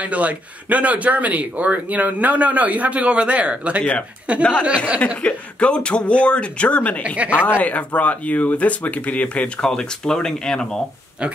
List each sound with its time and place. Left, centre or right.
0.0 s speech: right
4.4 s speech: left
4.6 s speech: right
5.2 s speech: left
7.2 s speech: right
7.6 s speech: left
9.6 s speech: centre